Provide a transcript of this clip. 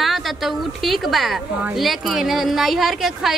ना तो उ ठीक बा, लेकिन नैहर के।